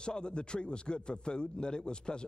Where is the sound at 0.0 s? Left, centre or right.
Left.